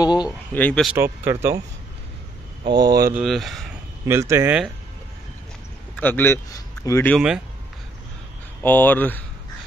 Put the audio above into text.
तो यहीं पे स्टॉप करता हूँ और मिलते हैं अगले वीडियो में। और।